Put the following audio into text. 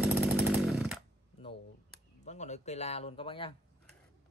Nổ vẫn còn ở cây la luôn các bác nhá.